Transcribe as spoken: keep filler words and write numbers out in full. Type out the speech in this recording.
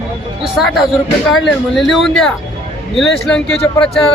ते साठ हजार रुपये काढले, म्हणले लिहून द्या. निलेश लंकेचे प्रचार.